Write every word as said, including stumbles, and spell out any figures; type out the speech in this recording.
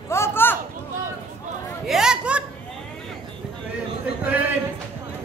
Go, go. Yeah, good.